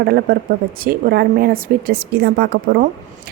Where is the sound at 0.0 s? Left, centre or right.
Right.